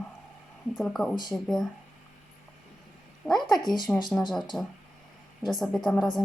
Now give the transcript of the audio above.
Tylko u siebie. No i takie śmieszne rzeczy, że sobie tam razem.